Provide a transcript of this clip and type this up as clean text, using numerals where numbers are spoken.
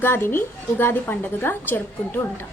ఉగాదిని ఉగాది పండుగగా జరుపుకుంటూ ఉంటాం.